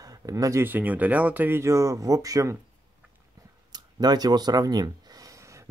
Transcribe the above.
Надеюсь, я не удалял это видео. В общем, давайте его сравним.